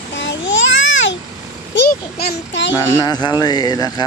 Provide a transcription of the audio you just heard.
น้ำทะเล น้ำทะเลนะครับ